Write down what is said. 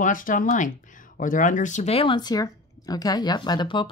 Watched online, or they're under surveillance here. Okay, yep, by the Pope.